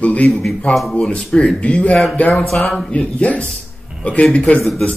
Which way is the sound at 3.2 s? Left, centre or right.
Left.